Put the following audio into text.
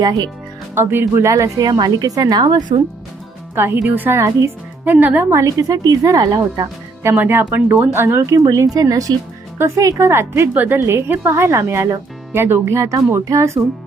आहे. अबीर गुलाल असे या मालिकेचं नाव असून काही दिवसांआधीच या नव्या मालिकेचा टीझर आला होता. त्यामध्ये आपण दोन अनोळखी मुलींचे नशीब कसे एका रात्रीत बदलले हे पाहायला मिळालं. या दोघी आता मोठ्या असून.